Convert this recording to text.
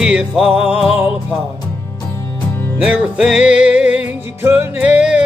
It fall apart. There were things you couldn't help.